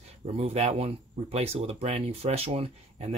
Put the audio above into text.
Remove that one, replace it with a brand new fresh one, and then